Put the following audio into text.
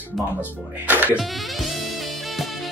Mama's boy.